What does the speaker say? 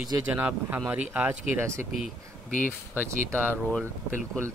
लीजिए जनाब, हमारी आज की recipe beef fajita role बिल्कुल।